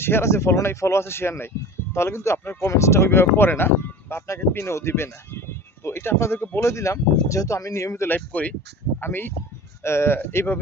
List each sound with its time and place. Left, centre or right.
0.0 s speech: left
8.0 s speech: left
9.0 s speech: left